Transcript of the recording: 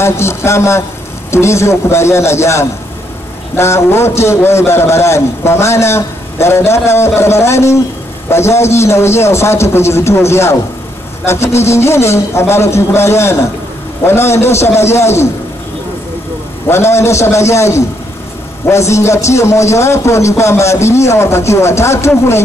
Kama tulivyokubaliana jana, na wote wawe barabarani, kwa maana daradara wawe barabarani, bajaji na wenyewe wafuate kwenye vituo vyao. Lakini jingine ambalo tulikubaliana, wanaoendesha bajaji wazingatie, mojawapo ni kwamba abiria wapakiwe watatu. Kuna.